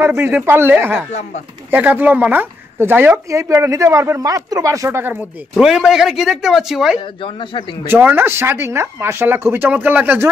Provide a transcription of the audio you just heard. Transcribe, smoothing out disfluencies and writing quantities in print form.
15-20 দিন পারলে, হ্যাঁ এক হাত লম্বা না। তো যাই হোক, এই পেয়ারটা নিতে পারবেন মাত্র 1200 টাকার মধ্যে। রহিম ভাই, এখানে কি দেখতে পাচ্ছি ভাই? ঝর্ণা শার্টিং ভাই। ঝর্ণা শার্টিং না? মাশাআল্লাহ, খুবই চমৎকার লাগছে।